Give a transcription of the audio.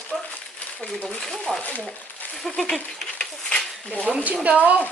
이거 너무 뜨거운 거 아니야? 어머. 넘친다.